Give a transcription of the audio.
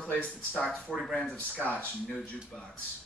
Place that stocked 40 brands of scotch and no jukebox.